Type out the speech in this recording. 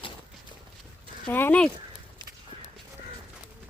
ഫാനായി.